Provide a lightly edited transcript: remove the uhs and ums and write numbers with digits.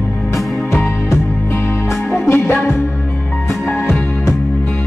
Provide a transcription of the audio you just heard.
Let me down.